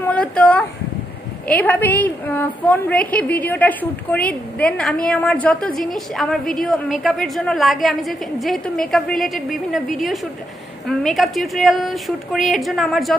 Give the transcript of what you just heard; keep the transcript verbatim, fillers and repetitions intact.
মূলত এইভাবেই ফোন রেখে ভিডিওটা শ্যুট করি। দেন আমি আমার যত জিনিস আমার ভিডিও মেকআপের জন্য লাগে, আমি যেহেতু মেকআপ রিলেটেড বিভিন্ন video shoot, makeup tutorial shoot করি, এর জন্য আমার যত